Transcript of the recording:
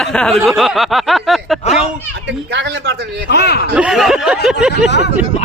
అదిగో. అంటే కేకలే పడతాడు.